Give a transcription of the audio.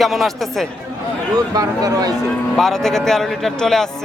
কেমন আসতেছে? দুধ 12-13 আইছে। 12 থেকে 13 লিটার চলে আসছে।